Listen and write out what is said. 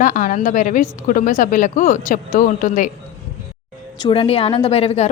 ఆనందభైరవి కుటుంబ సభ్యులకు చెప్తూ ఉంటుంది. చూడండి ఆనందభైరవి గారు.